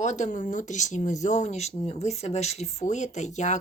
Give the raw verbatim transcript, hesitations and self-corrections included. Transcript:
Внутрішніми, зовнішніми, ви себе шліфуєте як.